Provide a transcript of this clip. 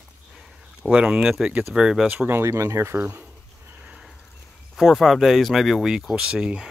Let them nip it, get the very best. We're going to leave them in here for 4 or 5 days, maybe a week, we'll see.